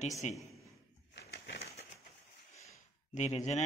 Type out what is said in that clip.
C. The resonant.